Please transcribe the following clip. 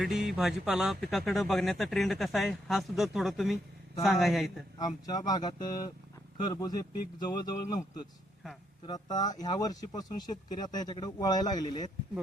भाजीपाला पिकाकडे बघण्याचा ट्रेंड कसा आहे हा सुद्धा थोडं तुम्ही सांगा ह्या इथं. आमच्या भागात खरबूज हे पीक जवळजवळ नव्हतंच. तर आता ह्या वर्षीपासून शेतकरी आता ह्याच्याकडे वळायला लागलेले आहेत.